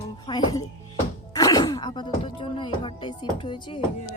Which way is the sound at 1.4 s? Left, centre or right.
Centre.